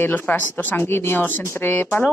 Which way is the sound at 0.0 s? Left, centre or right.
Left.